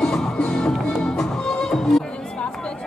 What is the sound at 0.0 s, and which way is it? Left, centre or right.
Music, centre.